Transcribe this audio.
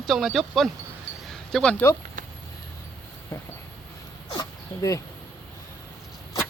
จงนะจุ๊บก่อน จุ๊บก่อนจุ๊บ ดี